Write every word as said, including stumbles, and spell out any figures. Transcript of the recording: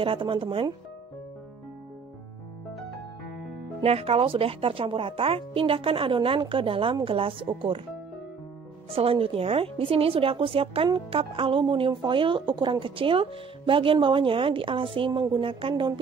Teman-teman. Nah, kalau sudah tercampur rata, pindahkan adonan ke dalam gelas ukur. Selanjutnya, di sini sudah aku siapkan cup aluminium foil ukuran kecil, bagian bawahnya dialasi menggunakan daun.